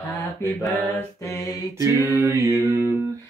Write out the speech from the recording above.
Happy birthday to you.